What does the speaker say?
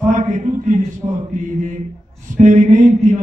Fa che tutti gli sportivi sperimentino.